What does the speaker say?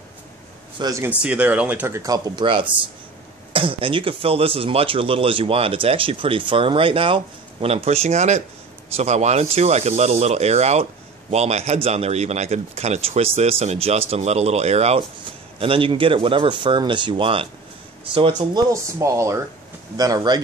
So as you can see there, it only took a couple breaths. And you can fill this as much or little as you want. It's actually pretty firm right now when I'm pushing on it. So if I wanted to, I could let a little air out. While my head's on there even, I could kind of twist this and adjust and let a little air out. And then you can get it whatever firmness you want. So it's a little smaller than a regular.